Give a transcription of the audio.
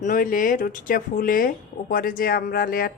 নইলে রুটিটা ফুলে উপরে যে আমরা লেয়ার।